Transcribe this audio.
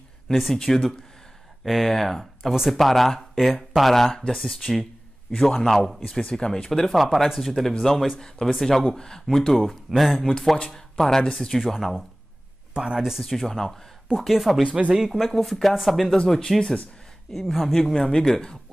Nesse sentido, a você parar é parar de assistir jornal, especificamente. Poderia falar parar de assistir televisão, mas talvez seja algo muito, né, muito forte. Parar de assistir jornal. Parar de assistir jornal. Por quê, Fabrício? Mas aí como é que eu vou ficar sabendo das notícias? E, meu amigo, minha amiga,